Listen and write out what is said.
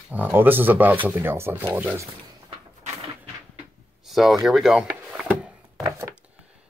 Oh, this is about something else. I apologize. So here we go.